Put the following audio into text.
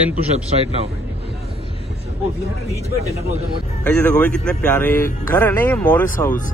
10 push-ups right now. Oh, we have to reach by 10 o'clock. Guys, देखो भाई कितने प्यारे घर है ना ये, मॉरिस हाउस।